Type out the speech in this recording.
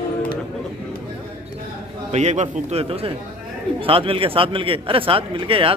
भैया एक बार फूक तो देते उसे, साथ मिलके, साथ मिलके, अरे साथ मिलके यार।